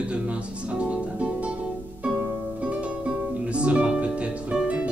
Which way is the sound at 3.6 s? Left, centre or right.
Centre.